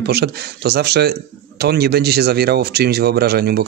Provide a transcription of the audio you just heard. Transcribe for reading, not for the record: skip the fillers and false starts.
Poszedł, to zawsze to nie będzie się zawierało w czyimś wyobrażeniu, bo